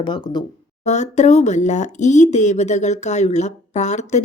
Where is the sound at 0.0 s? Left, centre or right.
Centre.